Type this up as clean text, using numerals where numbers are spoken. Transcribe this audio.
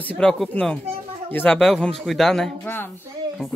Se preocupe não. Isabel, vamos cuidar, né? Vamos. Vamos.